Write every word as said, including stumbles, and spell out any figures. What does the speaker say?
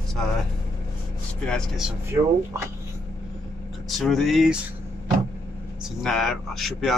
So, just been able to get some fuel. Got two of these. So now I should be able